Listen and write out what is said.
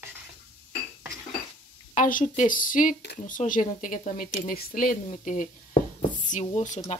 Ajoute sik, nou sonje nou te gentan mete Nestlé, nou mete siwo, so n ap.